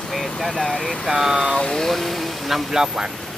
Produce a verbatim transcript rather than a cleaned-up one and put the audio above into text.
Beca dari tahun enam delapan.